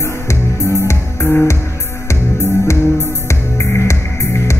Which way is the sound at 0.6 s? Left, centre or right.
Left.